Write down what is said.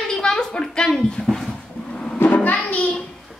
Candy, vamos por Candy. Candy.